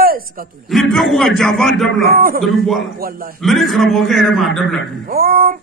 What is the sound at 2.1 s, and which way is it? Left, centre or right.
Speech, right.